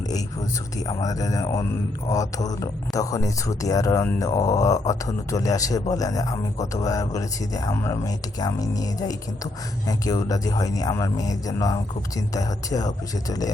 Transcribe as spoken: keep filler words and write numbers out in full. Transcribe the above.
এই শ্রুতি আমাদের অথনু। তখনই শ্রুতি আর অথনু চলে আসে, বলে আমি কতবার বলেছি যে আমার মেয়েটিকে আমি নিয়ে যাই, কিন্তু কেউ রাজি হয়নি। আমার মেয়ের জন্য আমি খুব চিন্তায় হচ্ছে। অফিসে চলে।